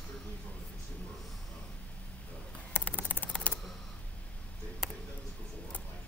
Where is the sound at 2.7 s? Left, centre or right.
Left.